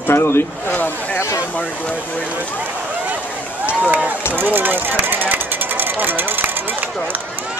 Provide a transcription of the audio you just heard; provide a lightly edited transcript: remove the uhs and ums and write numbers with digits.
Penalty. Half of them already graduated. So a little less than half. Oh no, they'll start.